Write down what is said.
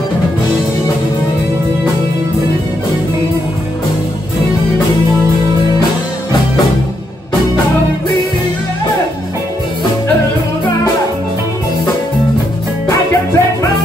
I can take my